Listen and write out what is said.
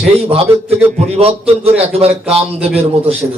সেই ভাবের থেকে পরিবর্তন করে একেবারে কামদেবের মতো সেজে।